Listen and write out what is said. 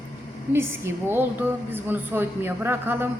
Mis gibi oldu. Biz bunu soğutmaya bırakalım.